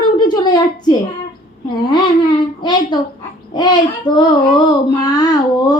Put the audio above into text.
উঠে চলে যাচ্ছে। হ্যাঁ হ্যাঁ, এই তো এই তো, ও মা ও।